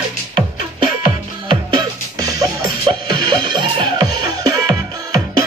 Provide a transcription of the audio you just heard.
(no speech)